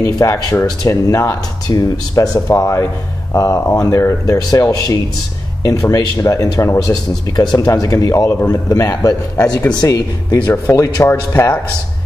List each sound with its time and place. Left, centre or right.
0.0 s speech: left
6.9 s speech: left